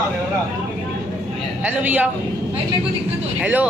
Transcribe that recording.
Hello भैया, hello.